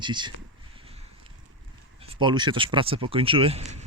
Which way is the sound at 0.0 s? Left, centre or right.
Centre.